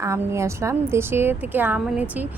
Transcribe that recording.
আম নিয়ে আসলাম, দেশে থেকে আম এনেছি।